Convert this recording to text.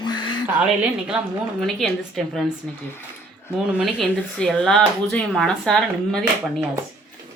காலையில் இன்றைக்கெல்லாம் 3 மணிக்கு எந்திரிச்சிட்டேன் ஃப்ரெண்ட்ஸ். இன்றைக்கி 3 மணிக்கு எந்திரிச்சு எல்லா பூஜையும் மனசார நிம்மதியாக பண்ணியாச்சு.